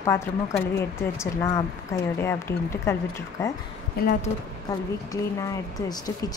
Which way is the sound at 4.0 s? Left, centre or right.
Left.